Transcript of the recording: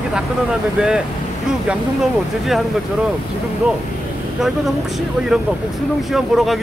다 끊어놨는데 이거 양성 나오면 어쩌지 하는 것처럼 지금도 야 이거 다 혹시 뭐 이런 거 꼭 수능 시험 보러 가기.